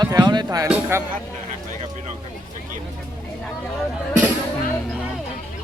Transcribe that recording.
แถวได้ถ่ายรูปครับ ไปครับพี่น้องครับจะกิน อืม